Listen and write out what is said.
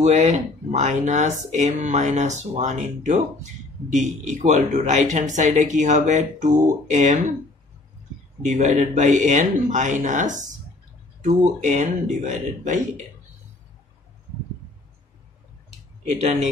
A minus m minus one into d equal to right hand সাইডে কি হবে? 2m divided by n minus 2n divided by n। এটা।